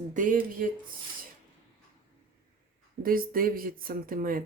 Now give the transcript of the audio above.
9 см.